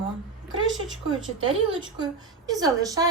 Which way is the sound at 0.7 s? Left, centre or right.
Centre.